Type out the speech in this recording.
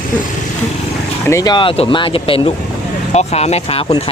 อันนี้ก็ส่วนมากจะเป็นลูกพ่อค้าแม่ค้าคนไทย